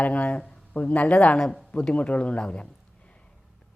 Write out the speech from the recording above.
നല്ലതാണ്, ബുദ്ധിമുട്ടുകളൊന്നും ഉണ്ടാവില്ല.